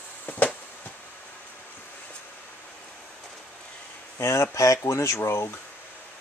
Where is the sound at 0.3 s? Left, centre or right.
Left.